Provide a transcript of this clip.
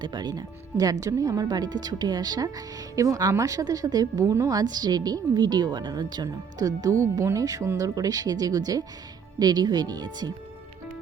পারি না, যার জন্যই আমার বাড়িতে ছুটে আসা। এবং আমার সাথে সাথে বোনও আজ রেডি ভিডিও বানানোর জন্য। তো দু বোনে সুন্দর করে সেজে গুজে রেডি হয়ে নিয়েছি।